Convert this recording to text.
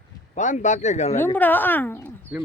પાન પાકે ગયા લાગે. લીમડો આ.